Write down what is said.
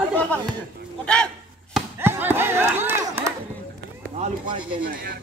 4 పాయింట్లు.